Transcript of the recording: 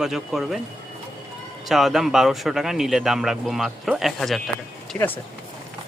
যোগাযোগ করবেন। চাওয়া দাম 1200 টাকা, নিলে দাম রাখবো মাত্র 1000 টাকা, ঠিক আছে।